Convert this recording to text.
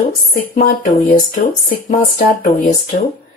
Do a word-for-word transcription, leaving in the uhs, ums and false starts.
Sigma two s two, sigma star two s two.